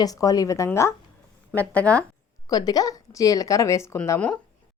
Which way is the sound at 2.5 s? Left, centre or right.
Centre.